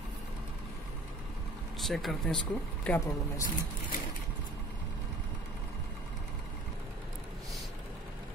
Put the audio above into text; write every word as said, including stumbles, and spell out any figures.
Check करते हैं इसको क्या प्रॉब्लम है इसमें।